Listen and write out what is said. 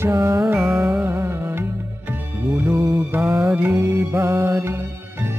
Muno bare bare.